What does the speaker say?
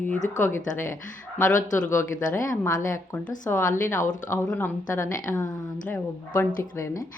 ಇದಕ್ಕೆ ಹೋಗಿದ್ದಾರೆ, ಮರವತ್ತೂರ್ಗೆ ಹೋಗಿದ್ದಾರೆ ಮಾಲೆ ಹಾಕ್ಕೊಂಡು. ಸೊ ಅಲ್ಲಿ ಅವರು ನಮ್ಮ ಥರನೇ, ಅಂದರೆ ಒಬ್ಬಂಟಿಗರೇನೆ.